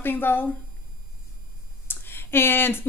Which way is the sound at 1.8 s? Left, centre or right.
Left.